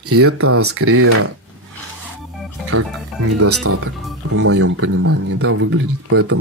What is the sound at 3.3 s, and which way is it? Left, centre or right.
Speech, right.